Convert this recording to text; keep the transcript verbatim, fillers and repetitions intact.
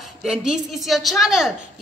Then this is your channel.